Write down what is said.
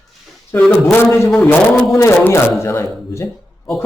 자, 여기다 무한대 집어넣으면 0분의 0이 아니잖아, 이거. 그지?